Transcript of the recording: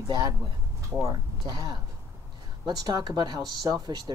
Bad with or to have. Let's talk about how selfish their